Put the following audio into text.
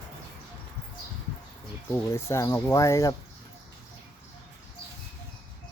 ปู่ได้สร้างเอาไว้ครับ